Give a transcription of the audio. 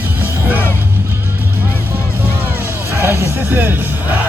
자, 이제 슬슬.